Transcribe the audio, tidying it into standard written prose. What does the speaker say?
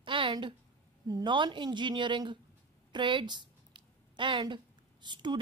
and non-engineering trades and students.